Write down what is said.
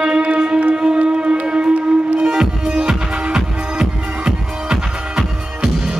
(no speech)